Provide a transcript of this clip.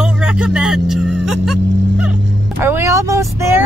Don't recommend. Are we almost there?